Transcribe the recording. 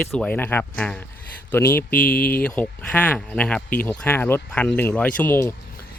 สวยๆนะครับ ตัวนี้ปี 65 นะครับ ปี 65 รถ1,100 ชั่วโมง